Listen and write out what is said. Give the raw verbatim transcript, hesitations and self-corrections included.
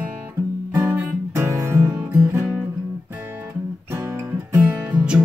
(no speech)